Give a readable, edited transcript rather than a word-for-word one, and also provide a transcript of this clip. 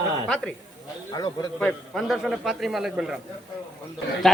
35. હાલો ભરતભાઈ, 1535માં લખ બલરામ.